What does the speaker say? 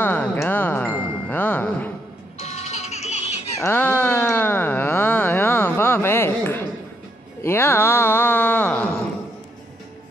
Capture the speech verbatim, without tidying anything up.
Ah, ah, ah, ah, yeah, perfect. Yeah.